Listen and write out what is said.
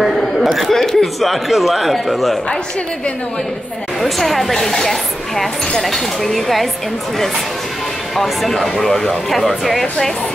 I couldn't laugh. I laughed. I should have been the one to say. I wish I had like a guest pass that I could bring you guys into this awesome cafeteria place.